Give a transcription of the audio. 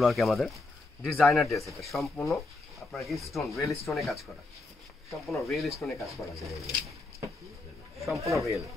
আর কি আমাদের designer dress, এটা সম্পূর্ণ আপনার কি স্টোন, রিয়েল স্টোনে কাজ করা, সম্পূর্ণ রিয়েল স্টোনে কাজ করা আছে, সম্পূর্ণ রিয়েল।